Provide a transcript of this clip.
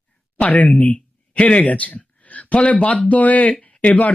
পারেননি, হেরে গেছেন। ফলে বাধ্য হয়ে এবার